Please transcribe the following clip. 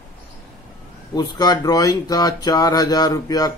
उसका ड्राइंग था 4,000 रुपया।